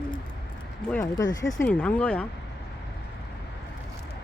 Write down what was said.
뭐야, 이거 새순이 난 거야?